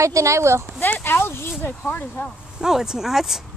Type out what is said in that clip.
Alright, then I will. That algae is like hard as hell. No, it's not.